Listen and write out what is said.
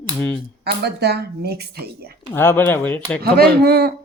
આ બધા મિક્સ થઈ ગયા. હા, બરાબર, એટલે હવે હું.